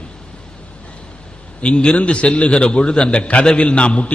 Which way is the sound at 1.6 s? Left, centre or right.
Left.